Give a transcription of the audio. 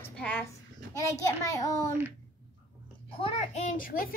Pass, and I get my own 1/4 inch with